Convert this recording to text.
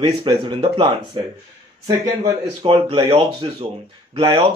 Present in the plant cell. Second one is called glyoxysome.